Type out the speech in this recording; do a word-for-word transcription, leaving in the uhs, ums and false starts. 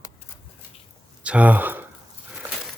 자.